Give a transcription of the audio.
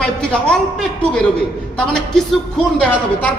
Pipe থেকে অল্প একটু বেরোবে, তার মানে কিছুক্ষণ দেখা যাবে। তার।